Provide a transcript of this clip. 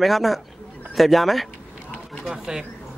ไหมครับนะ เสพยาไหม ก็เสพ